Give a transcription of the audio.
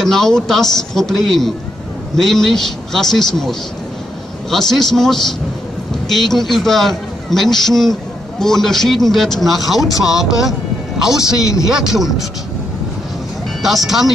Genau das Problem, nämlich Rassismus. Rassismus gegenüber Menschen, wo unterschieden wird nach Hautfarbe, Aussehen, Herkunft. Das kann